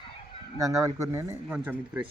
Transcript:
గంగావల్లి కుర్ని కొంచెం ఇది ఫ్రెష్.